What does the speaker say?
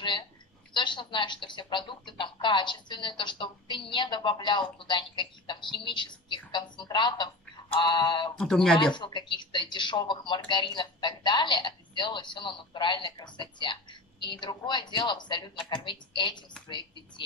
Ты точно знаешь, что все продукты там качественные, то, что ты не добавляла туда никаких там химических концентратов, Это у меня обед. Масел каких-то дешевых маргаринов и так далее, а ты сделала все на натуральной красоте. И другое дело абсолютно кормить этим своих детей.